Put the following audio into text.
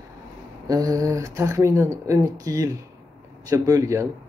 Taxminan 12 yilcha bo'lgan.